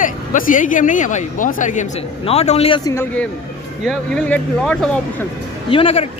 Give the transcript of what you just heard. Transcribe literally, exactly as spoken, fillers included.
बस यही गेम नहीं है भाई, बहुत सारे गेम्स हैं। Not only a single game, you you will get lots of option. Even अगर।